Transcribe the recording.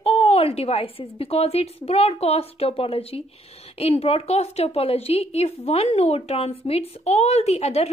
All devices, because it's broadcast topology. In broadcast topology, if one node transmits, all the other